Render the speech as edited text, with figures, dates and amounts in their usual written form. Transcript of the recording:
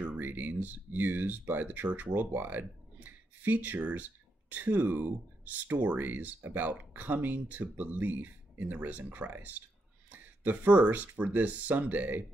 Readings used by the Church worldwide features two stories about coming to belief in the risen Christ. The first for this Sunday